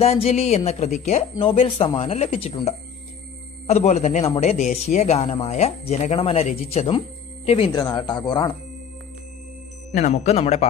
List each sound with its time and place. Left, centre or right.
0.0 s speech: left
9.9 s speech: left